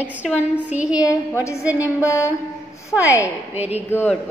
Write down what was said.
Next one, see here. What is the number? 5. Very good.